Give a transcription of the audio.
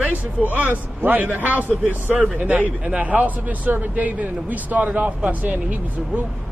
For us, right, in the house of his servant David. In the house of his servant David. And we started off by saying that he was the root.